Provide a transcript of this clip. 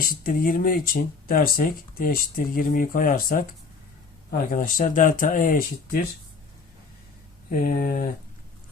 Eşittir 20 için dersek, T eşittir 20'yi koyarsak arkadaşlar, delta E eşittir.